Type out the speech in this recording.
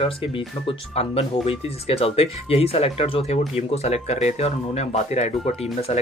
के बीच में कुछ अनबन हो गई थी, जिसके चलते यही सेलेक्टर जो थे वो टीम को सेलेक्ट कर रहे थे और उन्होंने अंबाती रायडू को टीम में सेलेक्ट।